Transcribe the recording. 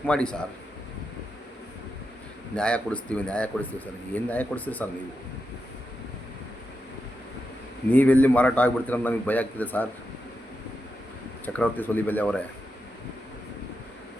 ಮಾಡಿ ಸರ್. ನ್ಯಾಯ ಕೊಡಿಸ್ತೀವಿ, ನ್ಯಾಯ ಕೊಡಿಸ್ತೀವಿ ಸರ್. ಏನು ನ್ಯಾಯ ಕೊಡಿಸ್ತೀರಿ ಸರ್ ನೀವು? ನೀವೆಲ್ಲಿ ಮಾರಾಟ ಆಗಿಬಿಡ್ತೀರ ಅಂತ ನಮಗೆ ಭಯ ಆಗ್ತಿದೆ ಸರ್. ಚಕ್ರವರ್ತಿ ಸೂಲಿಬೆಲೆ ಅವರೇ.